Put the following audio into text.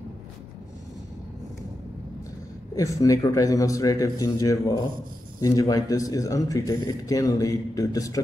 If necrotizing ulcerative gingivitis is untreated, it can lead to destructive